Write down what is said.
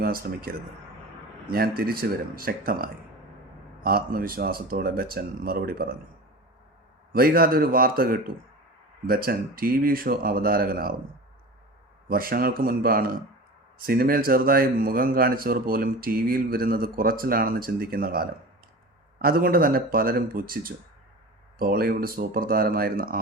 ശ്രമിക്കരുത്. ഞാൻ തിരിച്ചു വരും ശക്തമായി. ആത്മവിശ്വാസത്തോടെ ബച്ചൻ മറുപടി പറഞ്ഞു. വൈകാതെ ഒരു വാർത്ത കേട്ടു. Bachchan TV show അവതാരകനാവുന്നു. വർഷങ്ങൾക്ക് മുൻപാണ് സിനിമയിൽ ചെറുതായി മുഖം കാണിച്ചവർ പോലും ടിവിയിൽ വരുന്നത് കുറച്ചിലാണെന്ന് ചിന്തിക്കുന്ന കാലം. അതുകൊണ്ട് തന്നെ പലരും പുച്ഛിച്ചു. ബോളിവുഡ് സൂപ്പർ താരമായിരുന്ന.